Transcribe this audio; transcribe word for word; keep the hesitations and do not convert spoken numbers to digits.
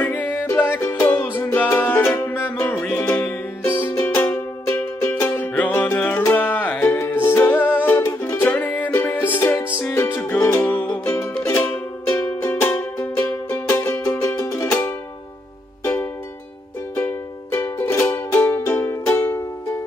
Bringing black holes and dark memories. Gonna rise up, turning mistakes into gold.